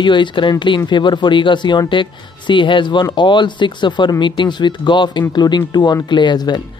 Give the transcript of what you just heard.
Is currently in favor for Iga Swiatek. She has won all 6 of her meetings with Gauff, including 2 on clay as well.